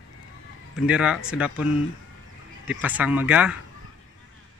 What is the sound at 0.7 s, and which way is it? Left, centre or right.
Speech, centre.